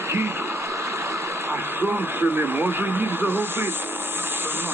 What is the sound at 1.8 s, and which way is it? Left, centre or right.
Speech, right.